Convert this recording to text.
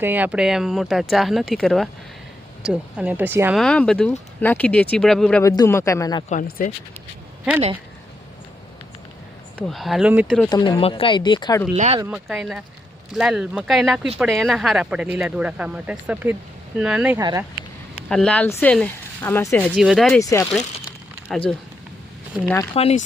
કંઈ આપણે એમ મોટા ચાહ નથી કરવા. જો, અને પછી આમાં બધું નાખી દઈએ, ચીબડા બીબડા બધું મકાઈમાં નાખવાનું છે, હે ને? તો હાલો મિત્રો, તમને મકાઈ દેખાડું. લાલ મકાઈના, લાલ મકાઈ નાખવી પડે, એના હારા પડે લીલા ડોળા ખાવા માટે. સફેદના નહીં હારા. આ લાલ છે ને, આમાં છે હજી વધારે છે. આપણે આ જો નાખવાની.